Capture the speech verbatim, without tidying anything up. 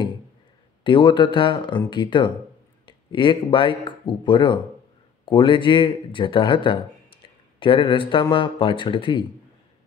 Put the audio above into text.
તેઓ તથા અંકિત એક બાઇક ઉપર કોલેજે જતા હતા ત્યારે રસ્તામાં પાછળથી.